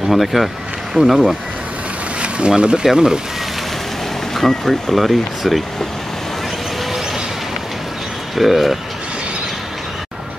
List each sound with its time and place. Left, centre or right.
0.1 s speech: centre
2.1 s speech: right
2.8 s speech: centre
4.4 s speech: centre
8.4 s speech: centre